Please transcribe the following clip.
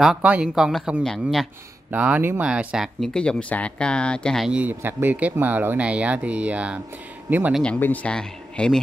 Đó, có những con nó không nhận nha. Đó, nếu mà sạc những cái dòng sạc chẳng hạn như dòng sạc BWM loại này thì nếu mà nó nhận pin sạc hệ 12.